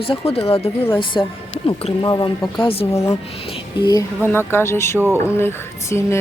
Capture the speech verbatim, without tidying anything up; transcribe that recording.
Заходила, дивилася, ну, крема вам показувала, і вона каже, що у них ціни.